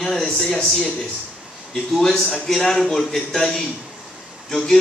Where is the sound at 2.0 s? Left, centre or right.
Centre.